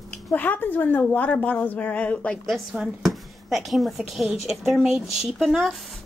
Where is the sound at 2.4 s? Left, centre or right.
Centre.